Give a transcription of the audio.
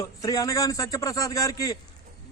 శ్రీ అనగాని సత్యప్రసాద్ గారికి.